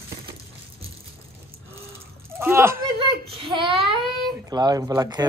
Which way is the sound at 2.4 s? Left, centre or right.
Centre.